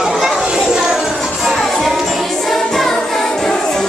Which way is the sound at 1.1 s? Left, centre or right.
Centre.